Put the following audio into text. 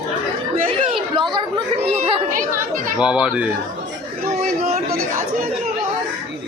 এই ব্লগারগুলোকে নিয়ে। বাবা রে।